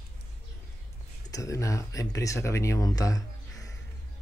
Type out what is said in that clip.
Esto es de una empresa que ha venido a montar.